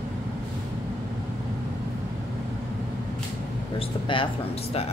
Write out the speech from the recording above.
Here's the bathroom style.